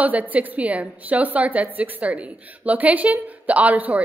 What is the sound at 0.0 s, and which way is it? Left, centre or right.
A woman's voice, right.